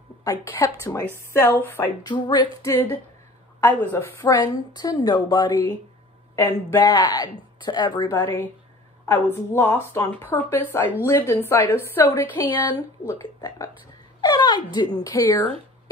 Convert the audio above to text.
I kept to myself. I drifted. I was a friend to nobody and bad to everybody. I was lost on purpose. I lived inside a soda can. Look at that. And I didn't care.